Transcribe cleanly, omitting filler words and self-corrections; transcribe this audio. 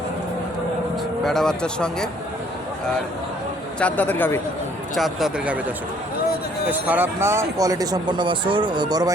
বেড়া বাচ্চার সঙ্গে। আর চার দাঁতের গাভি, চার দাঁতের গাভি দর্শক, বেশ খারাপ না, কোয়ালিটি সম্পন্ন বাছুর। বড় ভাই।